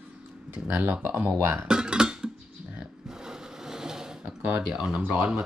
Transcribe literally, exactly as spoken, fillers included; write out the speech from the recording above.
จากนั้นเราก็เอามาวาง นะฮะ แล้วก็เดี๋ยวเอาน้ำร้อนมา